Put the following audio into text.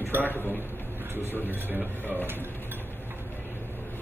Track of them to a certain extent.